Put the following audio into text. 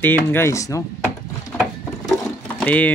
Team guys, no? Team.